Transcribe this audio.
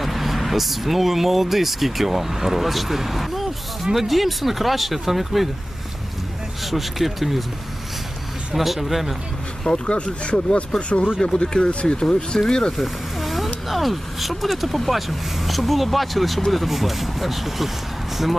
Ну, ви молодий, скільки вам років? 24. Ну, надіємося на краще, там як вийде. Що ж, який оптимізм. В наше время. А от кажуть, що 21 грудня буде кінець світу. Ви в це вірите? Ну, що буде, то побачимо. Що було, бачили, що буде, то побачимо. Так що тут немає.